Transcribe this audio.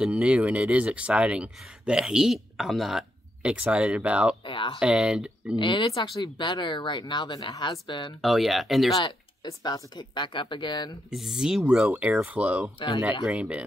New, and it is exciting. The heat, I'm not excited about. Yeah. And it's actually better right now than it has been. Oh, yeah. And there's But it's about to kick back up again. Zero airflow in that grain bin.